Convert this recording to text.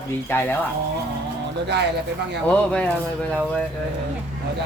ดีใจแล้วอ่ะ อ๋อแล้วได้อะไรไปบ้างยัง โอ้ไม่เอาไม่เอาไม่เอา อ๋อได้